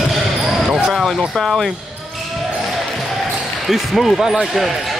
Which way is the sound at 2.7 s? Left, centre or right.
Centre.